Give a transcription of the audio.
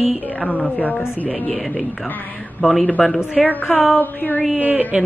I don't know if y'all can see that. Yeah, there you go. Bonita Bundles Hair Co, period. And